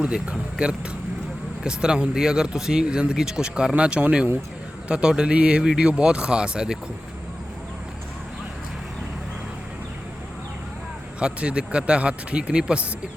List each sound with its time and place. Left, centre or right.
0.0 s speech: centre
11.2 s speech: centre